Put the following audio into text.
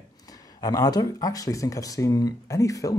I don't actually think I've seen any film